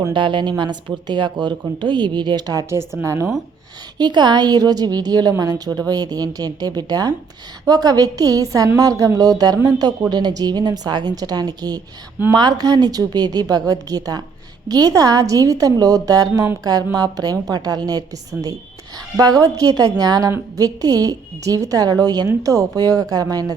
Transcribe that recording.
ఉండాలని మనస్ఫూర్తిగా కోరుకుంటూ ఈ వీడియో స్టార్ట్ చేస్తున్నాను. ఇక ఈరోజు వీడియోలో మనం చూడబోయేది ఏంటంటే బిడ్డ, ఒక వ్యక్తి సన్మార్గంలో ధర్మంతో కూడిన జీవనం సాగించడానికి మార్గాన్ని చూపేది భగవద్గీత. గీత జీవితంలో ధర్మం, కర్మ, ప్రేమ పాఠాలు నేర్పిస్తుంది. భగవద్గీత జ్ఞానం వ్యక్తి జీవితాలలో ఎంతో ఉపయోగకరమైనది.